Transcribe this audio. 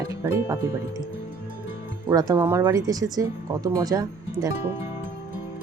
একেবারেই বাপের বাড়িতে। ওরা তো মামার বাড়িতে এসেছে, কত মজা দেখো।